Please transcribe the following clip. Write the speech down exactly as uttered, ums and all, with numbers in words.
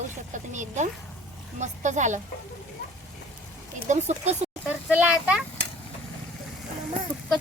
बघू शकता तुम्ही, एकदम मस्त झालं, एकदम सुक्क सुक्क. तर चला आता सुक्क.